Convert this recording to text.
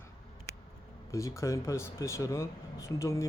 매직카 M8 스페셜은 순정님.